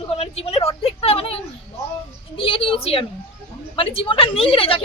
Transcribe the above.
মানে জীবনের অর্ধেকটা মানে দিয়ে দিয়েছি আমি, মানে জীবনটা নিংড়ে যাকে।